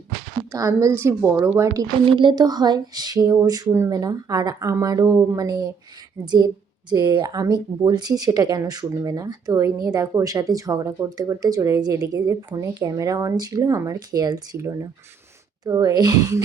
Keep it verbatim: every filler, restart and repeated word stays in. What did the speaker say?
তো আমি বলছি বড়ো বাটিটা নিলে তো হয়। সেও শুনবে না, আর আমারও মানে জেদ যে আমি বলছি সেটা কেন শুনবে না। তো ওই নিয়ে দেখো ওর সাথে ঝগড়া করতে করতে চলে গেছি। এদিকে যে ফোনে ক্যামেরা অন ছিল আমার খেয়াল ছিল না। তো এই।